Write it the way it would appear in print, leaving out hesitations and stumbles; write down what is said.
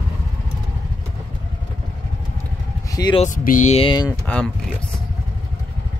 Giros bien amplios.